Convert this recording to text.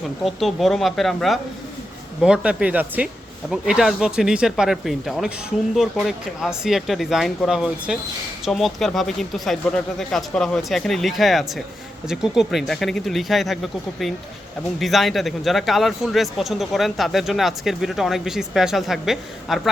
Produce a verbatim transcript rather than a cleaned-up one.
কত বড় মাপের আমরা বহরটা পেয়ে যাচ্ছি। এবং এটা আসবে হচ্ছে নিচের পাড়ের প্রিন্টটা, অনেক সুন্দর করে ক্লাসি একটা ডিজাইন করা হয়েছে, চমৎকারভাবে কিন্তু সাইড বর্ডারটাতে কাজ করা হয়েছে। এখানে লেখাই আছে যে কোকো প্রিন্ট, এখানে কিন্তু লেখাই থাকবে কোকো প্রিন্ট। এবং ডিজাইনটা দেখুন, যারা কালারফুল ড্রেস পছন্দ করেন তাদের জন্য আজকের ভিডিওটা অনেক বেশি স্পেশাল থাকবে। আর।